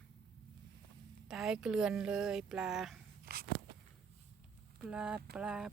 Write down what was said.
ตายเกลื่อนเลยปลา ปลา ปลา